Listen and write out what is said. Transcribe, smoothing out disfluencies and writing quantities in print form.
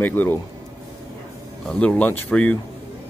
Make a little lunch for you.